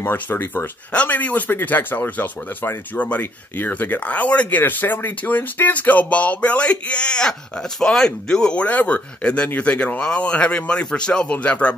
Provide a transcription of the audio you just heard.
March 31st. Now, maybe you want to spend your tax dollars elsewhere. That's fine. It's your money. You're thinking, I want to get a 72-inch disco ball, Billy. Yeah, that's fine. Do it, whatever. And then you're thinking, well, I won't have any money for cell phones after I